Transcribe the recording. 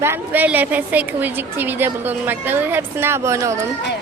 Ben ve LPS Kıvırcık TV'de bulunmaktadır. Hepsine abone olun. Evet.